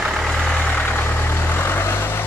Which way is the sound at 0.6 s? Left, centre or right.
Centre.